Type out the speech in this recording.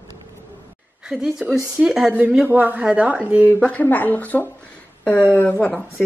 خديت aussi هاد le miroir هذا اللي باقي ما علقته. Voilà, c'est.